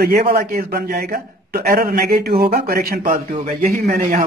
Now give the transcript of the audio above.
तो ये वाला केस बन जाएगा, तो एरर नेगेटिव होगा, करेक्शन पॉजिटिव होगा। यही मैंने यहाँ।